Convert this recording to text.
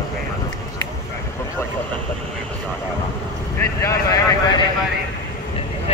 Looks like it's been 2 weeks. Good job by everybody.